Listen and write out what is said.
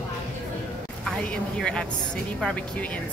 I am here at City Barbeque in